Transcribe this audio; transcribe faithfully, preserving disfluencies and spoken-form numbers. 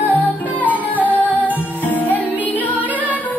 Pena. En mi gloria.